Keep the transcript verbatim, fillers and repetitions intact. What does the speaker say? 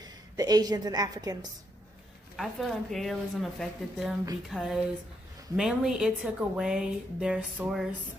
The Asians and Africans? I feel imperialism affected them because mainly it took away their source.